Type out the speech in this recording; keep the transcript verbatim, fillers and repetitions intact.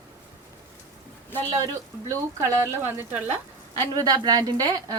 നല്ലൊരു ബ്ലൂ കളറിൽ വന്നിട്ടുള്ള അൻവിത ബ്രാൻഡിന്റെ.